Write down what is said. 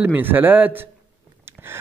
من ثلاث.